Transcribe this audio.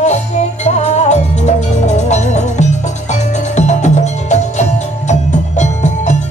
Palsu.